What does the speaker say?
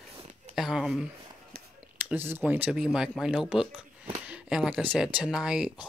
This is going to be my notebook. And like I said, tonight,